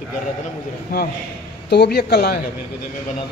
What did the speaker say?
कर रहा था ना मुजरा। हाँ, तो वो भी एक कला है। मेरे को तो मैं बना।